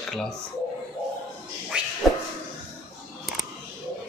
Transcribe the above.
Class.